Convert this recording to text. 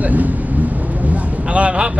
And I'm happy.